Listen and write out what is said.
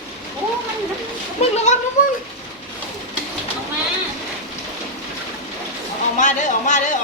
โอ้ มัน มึงระวังนะมึง ออกมา ออกมาเด้อ ออกมาเด้อ.